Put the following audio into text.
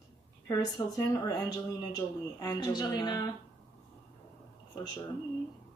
Paris Hilton or Angelina Jolie? Angelina. For sure.